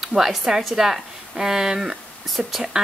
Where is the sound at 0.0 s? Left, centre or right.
Centre.